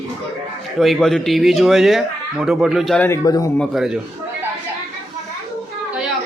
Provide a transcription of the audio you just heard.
તો એક બાજુ ટીવી જોવે છે, મોટું પતલું ચાલે ને એક બાજુ હોમવર્ક કરે છે.